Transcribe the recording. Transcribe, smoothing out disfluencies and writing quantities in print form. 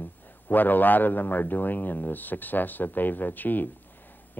What a lot of them are doing and the success that they've achieved.